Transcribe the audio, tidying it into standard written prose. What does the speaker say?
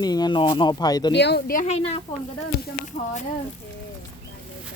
นี่ไงหนอไผ่ตัวนี้ เดี๋ยวให้หน้าฝนก็เด้อหนูจะมาขอเด้อ